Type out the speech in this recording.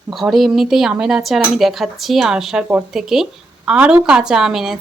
ঘরে এমনিতেই আমের আচার আমি দেখাচ্ছি আসার পর থেকেই, আরও কাঁচা আম এনেছে।